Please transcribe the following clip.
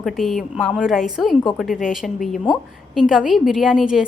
ఒకటి మామూలు రైసు, ఇంకొకటి రేషన్ బియ్యము. ఇంకా అవి బిర్యానీ చేసి.